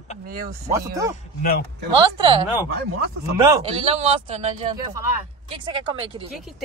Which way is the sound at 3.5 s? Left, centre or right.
Centre.